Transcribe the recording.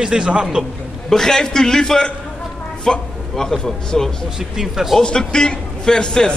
Lees deze hardop. Begeeft u liever van... Wacht even. Zo. Hoofdstuk 10 vers Hoofdstuk 10 vers 6.